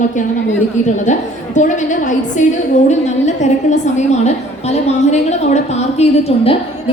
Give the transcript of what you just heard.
ഒക്കെയാണ് നമ്മൾ ഒരുക്കിയിട്ടുള്ളത്. ഇപ്പോഴും എന്റെ റൈറ്റ് സൈഡ് റോഡിൽ നല്ല തിരക്കുള്ള സമയമാണ്. പല വാഹനങ്ങളും അവിടെ പാർക്ക് ചെയ്തിട്ടുണ്ട്.